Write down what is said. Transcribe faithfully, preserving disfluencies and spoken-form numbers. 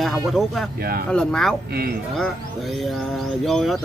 Không có thuốc á, Dạ. nó lên máu. Ừ. Đó, rồi uh, vô đó.